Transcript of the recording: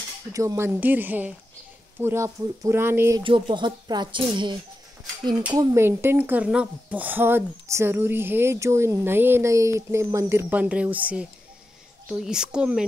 जो मंदिर है पुराने जो बहुत प्राचीन है, इनको मेंटेन करना बहुत ज़रूरी है। जो नए नए इतने मंदिर बन रहे उससे तो इसको।